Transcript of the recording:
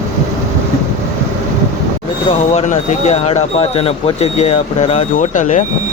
મિત્રો, સવારના થઈ ગયા 5:30 અને પહોંચી ગયા આપણે રાજ હોટલે.